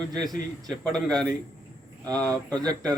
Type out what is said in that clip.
చేసి చెప్పడం కానీ, ప్రొజెక్టర్.